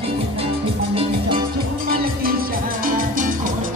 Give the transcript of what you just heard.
(no speech)